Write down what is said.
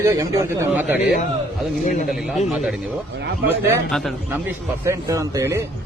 MD ಅವ್ರ ಜೊತೆ ಮಾತಾಡಿ, ಅದು ನಿಮ್ಮ ಲಿಮಿಟ್ ಇಲ್ಲ, ಮಾತಾಡಿ ನೀವು. ಮತ್ತೆ ನಮ್ದು ಇಷ್ಟು ಪರ್ಸೆಂಟ್ ಅಂತ ಹೇಳಿ.